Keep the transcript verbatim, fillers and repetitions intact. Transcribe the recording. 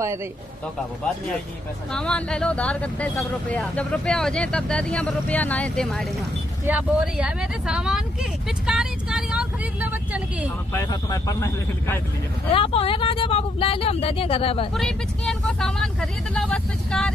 रही। तो का वो बाद में आई पैसा। सामान ले लो उधार कर दे सब रुपया, जब रुपया हो जाए तब दे दिया, पर रुपया ना दे मारे। या बोरी है मेरे सामान की, पिचकारी पिचकारी और खरीद लो बच्चन की। पैसा तुम्हारे पर नहीं लेकिन काट लीजिए। आप है राजा बाबू ले लो, हम दे दिए घर है। पूरी पिचकियन को सामान खरीद लो बस पिचकारी।